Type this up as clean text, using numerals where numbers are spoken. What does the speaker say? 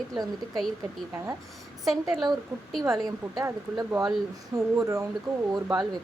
வந்துட்டு கயிறு கட்டியிருக்காங்க. சென்டரில் ஒரு குட்டி வளையம் போட்டு அதுக்குள்ளே பால் ஒவ்வொரு ரவுண்டுக்கும் ஒவ்வொரு பால்.